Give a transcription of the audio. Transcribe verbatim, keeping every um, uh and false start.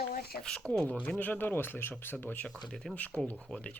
В школу. Він вже дорослий, щоб в садочок ходити. Він в школу ходить.